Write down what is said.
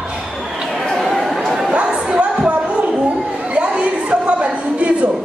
Basi watu wa Mungu, yani hili sio kwamba ni igizo.